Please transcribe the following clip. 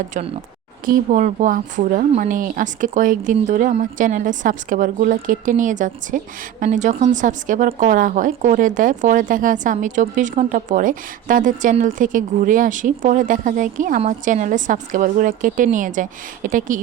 জন্য। কি বলবো আফুরা, মানে আজকে কয়েকদিন ধরে আমার চ্যানেলের সাবস্ক্রাইবারগুলো কেটে নিয়ে যাচ্ছে। মানে যখন সাবস্ক্রাইবার করা হয়, করে দেয়, পরে দেখা যাচ্ছে আমি 24 ঘন্টা পরে তাদের চ্যানেল থেকে ঘুরে আসি, পরে দেখা যায় কি আমার চ্যানেলের সাবস্ক্রাইবারগুলো কেটে নিয়ে যায়। এটা কি?